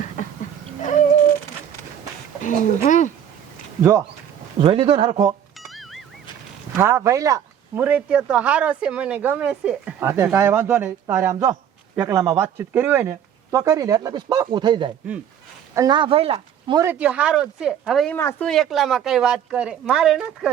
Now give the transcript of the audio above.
જો, જોઈ લીધો ને હરખો? હા ભઈલા, મુરત્યો તો હારો છે, મને ગમે છે. હા, તે કાંઈ વાંધો નહીં. તારે આમ જો એકલામાં વાતચીત કરી હોય ને તો કરી લે, એટલે પછી પાકું થઈ જાય. ના ભઈલા, મુરત્યો હારો જ છે. હવે એમાં શું એકલામાં કઈ વાત કરે, મારે નથી.